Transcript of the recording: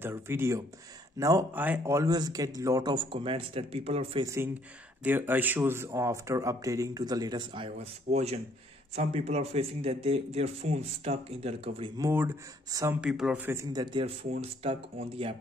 Video. Now I always get lot of comments that people are facing their issues after updating to the latest iOS version. Some people are facing that their phone stuck in the recovery mode. Some people are facing that their phone stuck on the app.